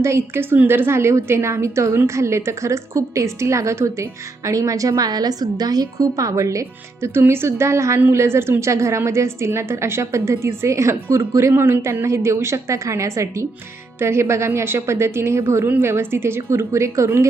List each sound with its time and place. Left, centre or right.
0.0 s a woman's voice: right
0.5 s a woman's voice: right